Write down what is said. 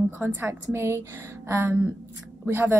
Contact me. We have